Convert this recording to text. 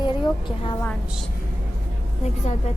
Yeri yok ki. Ha, varmış. Ne güzel.